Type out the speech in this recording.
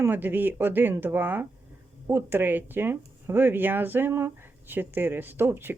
2, 1, 2, у третє вив'язуємо 4 стовпчики.